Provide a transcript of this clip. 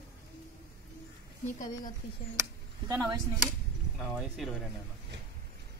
నీకు అదే కదా తీసేది. ఎంత నా వయసు నీది? నా వయసు 22 అన్న.